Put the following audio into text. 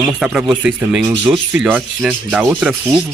Vou mostrar pra vocês também os outros filhotes, né, da outra fulvo.